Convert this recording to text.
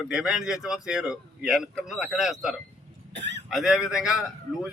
Demand చేస్తే మాత్రం చేయరు, ఎక్కడున్నది అక్కడే వేస్తారు. అదేవిధంగా లూజ్.